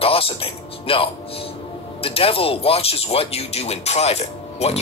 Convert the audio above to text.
Gossiping. No. The devil watches what you do in private, what